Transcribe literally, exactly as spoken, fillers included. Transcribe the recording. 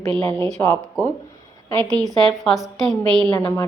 పిల్లల్ని షాప్కు. అయితే ఈసారి ఫస్ట్ టైం వేయాలన్నమాట.